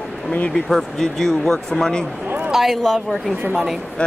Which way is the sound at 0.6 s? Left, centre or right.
Centre.